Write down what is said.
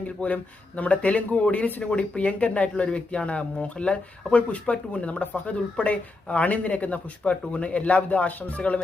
പോലും നമ്മുടെ തെലുങ്ക് ഓഡിയൻസിന് കൂടി പ്രിയങ്കരനായിട്ടുള്ള ഒരു വ്യക്തിയാണ് മോഹൻലാൽ. അപ്പോൾ പുഷ്പ 2-ന് നമ്മുടെ ഫഹദ് ഉൾപ്പെടെ അണിനിരക്കുന്ന പുഷ്പ 2-ന് എല്ലാവിധ ആശംസകളും.